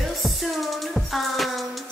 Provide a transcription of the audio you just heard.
Real soon.